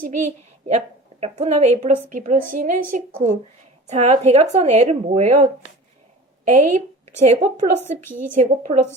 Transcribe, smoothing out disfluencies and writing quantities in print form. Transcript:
12, 약분하면 A 플러스 B 플러스 C는 19. 자, 대각선 L은 뭐예요? A 제곱 플러스 B 제곱 플러스